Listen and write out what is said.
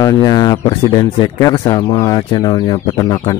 Channelnya Presiden Ceker sama channelnya Peternakan.